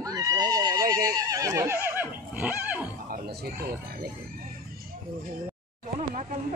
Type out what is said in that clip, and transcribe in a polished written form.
Bay kay. Nasito na tani.